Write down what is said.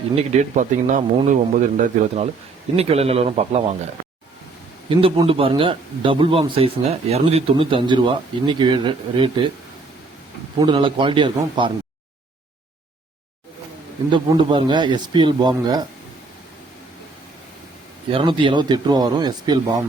இன்னைக்கு டேட் பார்த்தீங்கன்னா 3/9/2024. இன்னைக்கு விலை நிலவரம் பார்க்கலாம் வாங்க. இந்த பூண்டு பாருங்க, டபுள் பாம் சைஸுங்க, 295 ரூபா இன்னைக்கு ரேட்டு. பூண்டு நல்லா குவாலிட்டியாக இருக்கும் பாருங்க. இந்த பூண்டு பாருங்க, எஸ்பிஎல் பாம்புங்க, 278 ரூபா வரும் எஸ்பிஎல் பாம்.